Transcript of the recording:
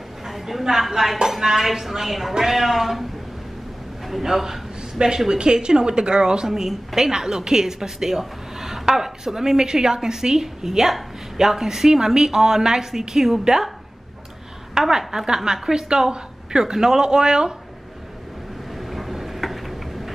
I do not like knives laying around, you know, especially with kids, you know, with the girls. I mean, they not little kids, but still. All right, so let me make sure y'all can see. Yep, y'all can see my meat all nicely cubed up. All right, I've got my Crisco pure canola oil.